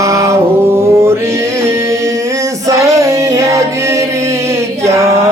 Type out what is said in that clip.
Rahuri सह्यगिरीच्या.